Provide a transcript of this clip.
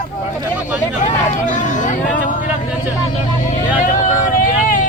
નીચે મૂકી રાખ, નીચે. બે હાથે પકડવાનું, બે હાથે.